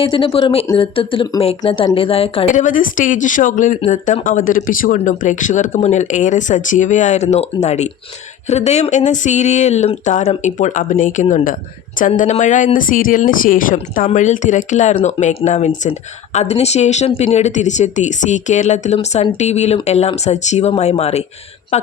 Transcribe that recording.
അഭിനയത്തിന് പുറമെ നൃത്തത്തിലും മേഘ്ന തന്റേതായ നിരവധി സ്റ്റേജ് ഷോകളിൽ നൃത്തം അവതരിപ്പിച്ചുകൊണ്ടും പ്രേക്ഷകർക്ക് മുന്നിൽ ഏറെ സജീവയായിരുന്നു നടി. ഹൃദയം എന്ന സീരിയലിലും താരം ഇപ്പോൾ അഭിനയിക്കുന്നുണ്ട്. ചന്ദനമഴ എന്ന സീരിയലിന് ശേഷം തമിഴിൽ തിരക്കിലായിരുന്നു മേഘ്ന വിൻസെന്റ്. അതിനുശേഷം പിന്നീട് തിരിച്ചെത്തി സീ കേരളത്തിലും സൺ ടിവിയിലും എല്ലാം സജീവമായി മാറി.